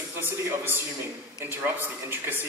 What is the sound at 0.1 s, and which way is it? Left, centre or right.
A man's voice, right.